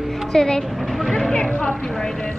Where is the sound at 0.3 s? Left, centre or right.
Centre.